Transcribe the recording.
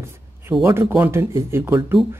So water content is equal to